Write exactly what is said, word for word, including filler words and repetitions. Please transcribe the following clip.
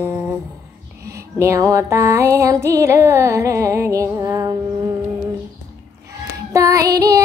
Nèo tai em chỉ lơ nhầm tai.